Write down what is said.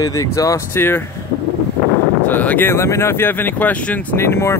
The exhaust here. So again, let me know if you have any questions, need any more